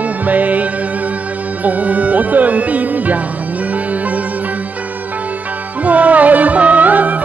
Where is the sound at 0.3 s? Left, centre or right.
Right.